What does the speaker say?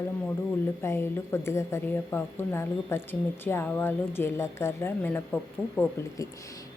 3 ఉల్లిపాయలు, కొద్దిగా కరివేపాకు, 4 పచ్చిమిర్చి, ఆవాలు, జీలకర్ర, మినపప్పు పోపులకి.